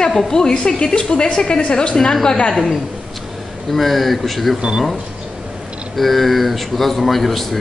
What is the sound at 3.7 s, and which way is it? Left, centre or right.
Speech, centre.